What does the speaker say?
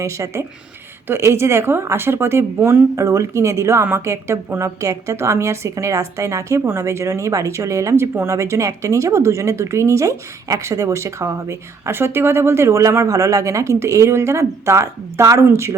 সাথে। তো এই যে দেখো, আসার পথে বোন রোল কিনে দিল আমাকে একটা, প্রণবকে একটা। তো আমি আর সেখানে রাস্তায় না খেয়ে প্রণবের জন্য নিয়ে বাড়ি চলে এলাম, যে প্রণবের জন্য একটা নিয়ে যাবো, দুজনে দুটোই নিয়ে যাই, একসাথে বসে খাওয়া হবে। আর সত্যি কথা বলতে রোল আমার ভালো লাগে না, কিন্তু এই রোলটা না দারুণ ছিল।